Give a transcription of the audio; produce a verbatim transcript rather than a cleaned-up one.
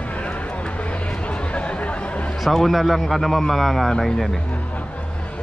Sa una lang ka naman manganganay niyan eh.